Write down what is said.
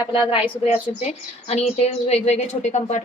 आपला राईस वगैरे असेल ते. आणि इथे वेगवेगळे छोटे कंपार्टमेंट.